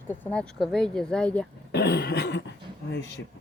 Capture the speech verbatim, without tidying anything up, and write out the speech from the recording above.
Сонечко вийде, зайде. А ще.